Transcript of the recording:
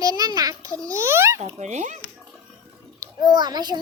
না, না খেলে। তারপরে? ও আমার সঙ্গে।